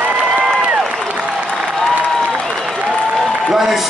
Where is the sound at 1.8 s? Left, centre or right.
Centre.